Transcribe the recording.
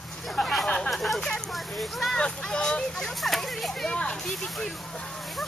BBQ.